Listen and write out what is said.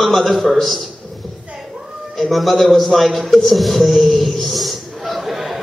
My mother first. And my mother was like, it's a phase.